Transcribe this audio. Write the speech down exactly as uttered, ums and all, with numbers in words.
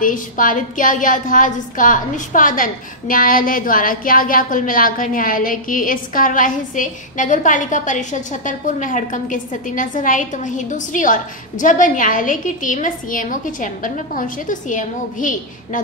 आदेश पारित किया गया था, जिसका निष्पादन न्यायालय द्वारा किया गया। कुल मिलाकर न्यायालय की इस कार्रवाई से नगर पालिका परिषद छतरपुर में हड़कंप की स्थिति नजर आई। तो वहीं दूसरी ओर जब न्यायालय की team C M O के चैम्बर में पहुंचे तो C M O भी।